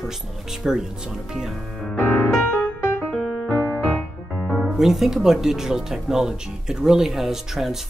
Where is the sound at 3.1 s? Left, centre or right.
Centre.